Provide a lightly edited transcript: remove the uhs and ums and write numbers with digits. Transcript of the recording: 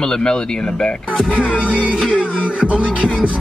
Melody in the back. Hear ye, hear ye, only kings.